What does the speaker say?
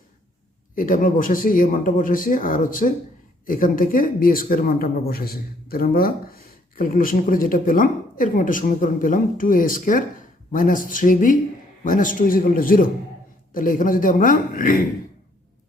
এটা আমরা বসাইছি, এর মানটা বসাইছি, আর হচ্ছে এখান থেকে বি স্কোয়ারের মানটা আমরা বসাইছি। তাহলে আমরা ক্যালকুলেশন করে যেটা পেলাম, এরকম একটা সমীকরণ পেলাম, two a square minus three b minus two is equal to zero। তাহলে এখানে যদি আমরা